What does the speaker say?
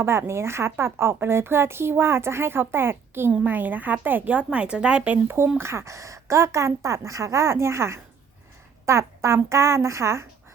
แบบนี้นะคะ ตัดออกไปเลยเพื่อที่ว่าจะให้เขาแตกกิ่งใหม่นะคะ แตกยอดใหม่จะได้เป็นพุ่มค่ะ ก็การตัดนะคะก็เนี่ยค่ะ ตัดตามก้านนะคะ